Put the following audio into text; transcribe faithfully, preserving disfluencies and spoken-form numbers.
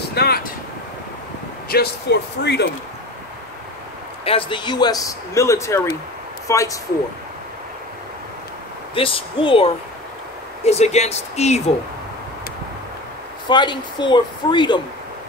Not just for freedom as the U S military fights for. This war is against evil. Fighting for freedom.